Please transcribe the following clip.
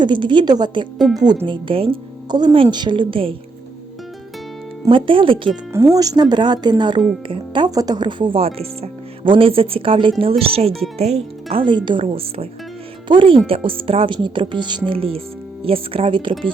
Відвідувати у будний день, коли менше людей. Метеликів можна брати на руки та фотографуватися. Вони зацікавлять не лише дітей, але й дорослих. Пориньте у справжній тропічний ліс. Яскраві тропічні